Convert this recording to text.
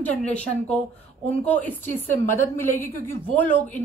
Generation को, उनको इस चीज़ से मदद मिलेगी, क्योंकि वो लोग।